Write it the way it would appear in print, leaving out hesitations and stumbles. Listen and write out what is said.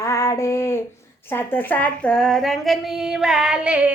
સાત સાત રંગની વાલે.